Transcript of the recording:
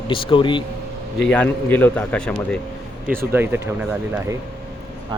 Discovery जे यान गेलं होतं आकाशामध्ये, ते सुद्धा इथं ठेवण्यात आलेलं आहे.